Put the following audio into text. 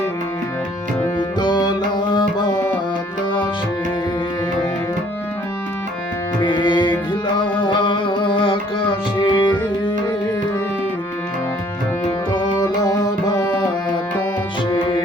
উতলা বাতাসে, মেঘলা আকাশে উতলা বাতাসে।